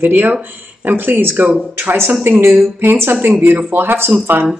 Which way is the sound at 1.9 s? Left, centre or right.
Right.